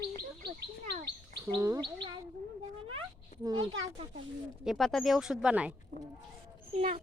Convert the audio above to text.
হুম। এ পাতা দিয়ে ওষুধ বানায়। না।